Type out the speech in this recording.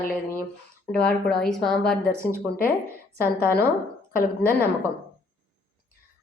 లేదని అంటే వాడు కూడా ఈ స్వామివారిని దర్శించుకుంటే సంతానం కలుగుతుందని నమ్మకం.